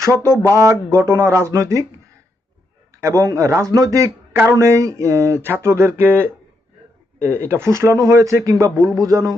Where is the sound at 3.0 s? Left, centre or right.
Right.